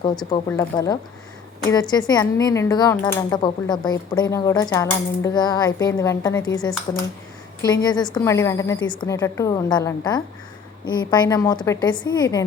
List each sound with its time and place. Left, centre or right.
0.3 s speech: centre